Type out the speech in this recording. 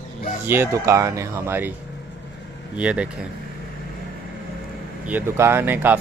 ये दुकान है हमारी, ये देखें ये दुकान है। काफ़ी।